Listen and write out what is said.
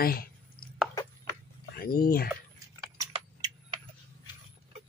Ay. Ani.